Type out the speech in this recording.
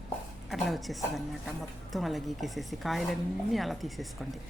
అట్లా వచ్చేస్తుంది అనమాట. మొత్తం అలా గీకేసేసి కాయలన్నీ అలా తీసేసుకోండి.